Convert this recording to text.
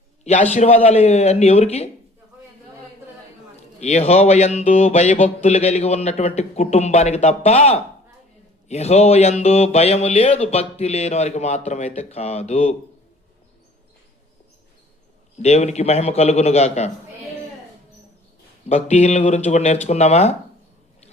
ఈ ఆశీర్వాదాలు అన్ని ఎవరికి? యెహోవాయందు భయభక్తులు కలిగి ఉన్నటువంటి కుటుంబానికి తప్ప యెహోవాయందు భయము లేదు, భక్తి లేని వారికి మాత్రమైతే కాదు. దేవునికి మహిమ కలుగునుగాక. భక్తిహీనుల గురించి కూడా నేర్చుకుందామా?